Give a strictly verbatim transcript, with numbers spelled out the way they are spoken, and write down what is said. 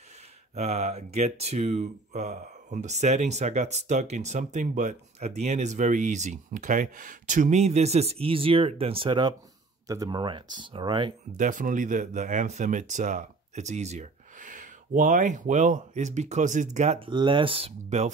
uh, get to, uh, on the settings. I got stuck in something, but at the end it's very easy. Okay, to me, this is easier than set up the, the Marantz. All right, definitely the, the Anthem, it's, uh, it's easier. Why? Well, it's because it's got less bell.